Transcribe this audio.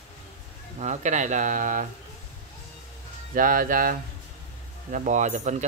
Đó, cái này là da bò, da vân.